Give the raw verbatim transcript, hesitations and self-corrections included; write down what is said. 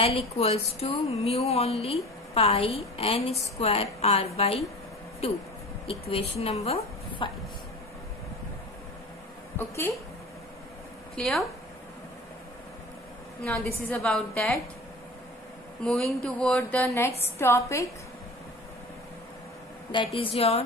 L equals to mu only pi n square r by two. Equation number five. Okay, clear? Now this is about that. Moving toward the next topic, that is your